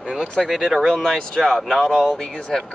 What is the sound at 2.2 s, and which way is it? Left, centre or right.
Speech, centre.